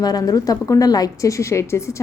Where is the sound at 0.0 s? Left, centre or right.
Left.